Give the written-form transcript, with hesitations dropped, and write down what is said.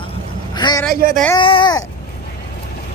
ให้อะไรเยอะแท้